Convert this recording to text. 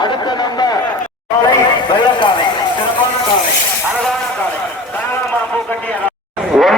அடுத்த நம்பர் காலை வெள்ளக்காலை, சிறப்பான காலை, அழகான காலை, கனகாமரம் பூ கட்டிய.